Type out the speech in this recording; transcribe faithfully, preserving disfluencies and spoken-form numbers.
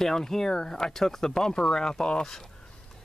Down here, I took the bumper wrap off.